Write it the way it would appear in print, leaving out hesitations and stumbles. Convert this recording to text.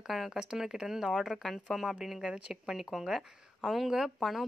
கஸ்டமர்கிட்ட இருந்து இந்த ஆர்டர் கன்ஃபார்ம் அப்படிங்கிறத செக் பண்ணிக்கோங்க. அவங்க பணம்.